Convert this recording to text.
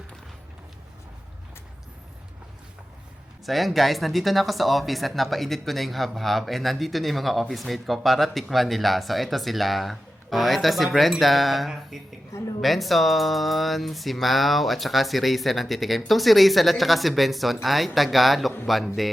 So ayan guys, nandito na ako sa office at napa-edit ko na yung hub-hub and nandito na yung mga office mate ko para tikman nila. So ito sila. Oh, ito si Brenda. Hello. Benson, si Mau, at saka si Rachel ang titikim. Itong si Rachel at saka si Benson ay taga Lucban din.